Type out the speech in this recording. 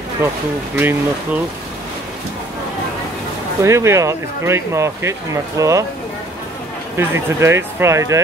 Cockles, green mussels. So here we are at this great market in Naklua. Busy today, it's Friday.